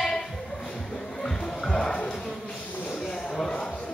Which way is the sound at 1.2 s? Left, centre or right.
Centre.